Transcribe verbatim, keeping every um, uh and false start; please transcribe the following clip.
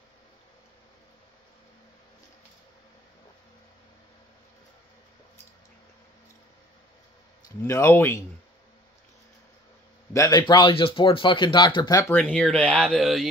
Knowing that they probably just poured fucking Doctor Pepper in here to add a, you